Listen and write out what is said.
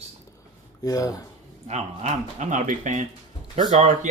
Yeah. I don't know. I'm not a big fan. They're garlicky.